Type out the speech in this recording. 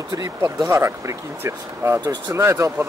Внутри подарок, прикиньте. То есть цена этого подарка.